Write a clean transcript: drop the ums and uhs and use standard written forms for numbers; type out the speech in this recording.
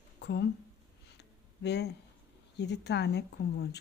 Kum ve 7 tane kum boncuk.